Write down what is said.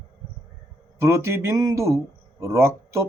প্রতিবিন্দু রক্ত।